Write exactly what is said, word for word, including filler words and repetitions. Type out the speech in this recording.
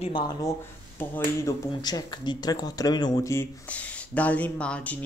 Di mano, poi dopo un check di tre quattro minuti dalle immagini.